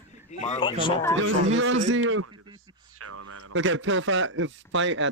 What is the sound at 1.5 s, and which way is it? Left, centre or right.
Speech, right.